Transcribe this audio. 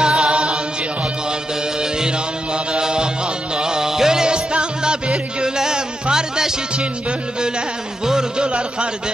Zaman cihat vardı İran'da ve Afgan'da. Gülistan'da bir gülem, kardeş için bülbülem, vurdular kardeş.